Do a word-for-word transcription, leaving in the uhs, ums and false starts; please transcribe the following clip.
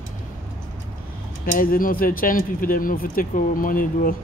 Guys, you know, say Chinese people them know for take over money though.